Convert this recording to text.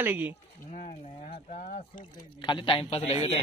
ଖାଲି time pass ଲାଗି।